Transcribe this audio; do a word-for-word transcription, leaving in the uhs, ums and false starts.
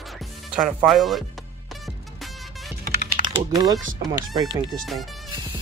Time to file it. For good looks, I'm gonna spray paint this thing.